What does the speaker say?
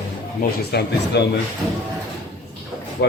Morze z tamtej strony.